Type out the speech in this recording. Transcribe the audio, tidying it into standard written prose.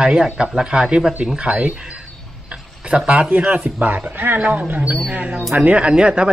อ่ะกับราคาที่ป้าติ๋มขายสตาร์ทที่50 บาทอ่ะ 5 น่องค่ะนี่5 น่อง อันเนี้ยถ้า